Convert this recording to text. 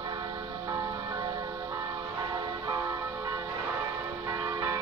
(no speech)